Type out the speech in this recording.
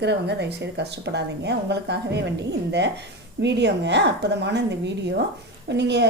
இருக்கிறவங்க தயவுசெய்து கஷ்டப்படாதீங்க. உங்களுக்காகவே வேண்டி இந்த வீடியோங்க, அற்புதமான இந்த வீடியோ. நீங்கள்.